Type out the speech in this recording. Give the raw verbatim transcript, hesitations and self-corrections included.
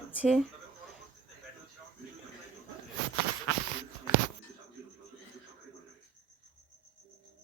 যাচ্ছে।